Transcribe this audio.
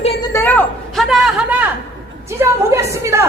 준비했는데요. 하나하나 찢어보겠습니다.